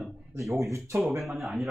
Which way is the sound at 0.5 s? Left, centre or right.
Right.